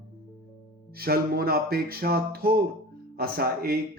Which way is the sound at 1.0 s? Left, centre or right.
Right.